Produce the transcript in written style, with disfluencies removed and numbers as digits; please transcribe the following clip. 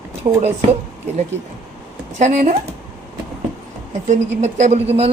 थोडंसं केलं की छान आहे ना? याचं मी किंमत काय बोलू तुम्हाला?